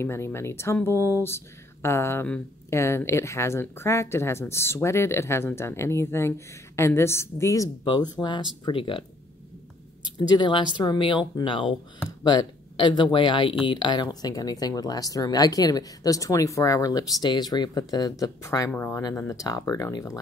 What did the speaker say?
Many, many tumbles. And it hasn't cracked, it hasn't sweated, it hasn't done anything. And these both last pretty good. Do they last through a meal? No. But the way I eat, I don't think anything would last through a meal. I can't even, those 24-hour lip stays where you put the primer on and then the topper don't even last.